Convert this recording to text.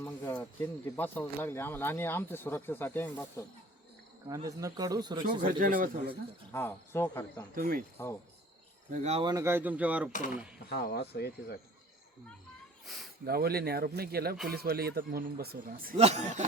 मग त्यांनी ते बसावं लागले आम्हाला आणि आमच्या सुरक्षेसाठी आम्ही बसवतो. कांद्याच न काढू सुरक्षा. खर्चाने बसवलं का? हा, सो खर्चा. तुम्ही? हो. गावानं काय तुमच्यावर आरोप करू नये. हा, असं याच्यासाठी. गाववाल्याने आरोप नाही केला, पोलीसवाले येतात म्हणून बसवलं असं.